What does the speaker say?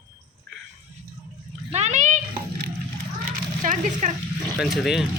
Nani, chalk తీసుకురా. Friends, ఇది.